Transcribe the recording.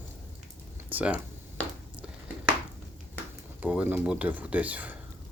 Це повинно бути десь.